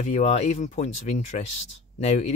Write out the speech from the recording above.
You are, even points of interest. Now, it